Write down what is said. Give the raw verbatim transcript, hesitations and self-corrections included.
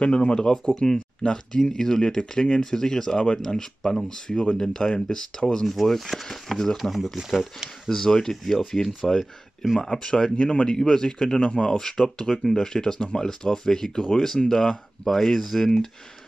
Könnt ihr nochmal drauf gucken. Nach D I N isolierte Klingen für sicheres Arbeiten an spannungsführenden Teilen bis tausend Volt. Wie gesagt, nach Möglichkeit solltet ihr auf jeden Fall immer abschalten. Hier nochmal die Übersicht, könnt ihr nochmal auf Stopp drücken. Da steht das nochmal alles drauf, welche Größen dabei sind.